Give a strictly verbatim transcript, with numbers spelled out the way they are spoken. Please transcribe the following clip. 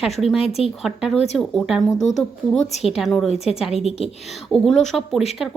শাশুড়ি মায়ের যেই ঘরটা রয়েছে ওটার মধ্যেও তো পুরো ছেটানো রয়েছে চারিদিকে, ওগুলো সব পরিষ্কার।